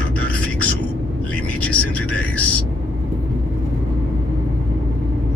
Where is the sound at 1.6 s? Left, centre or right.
Centre.